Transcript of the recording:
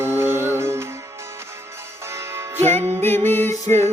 Kendimi.